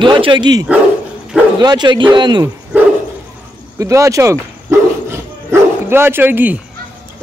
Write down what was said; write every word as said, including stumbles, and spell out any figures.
Kuduachogi. Kuduachogi anu. Kuduachog. Kuduachogi.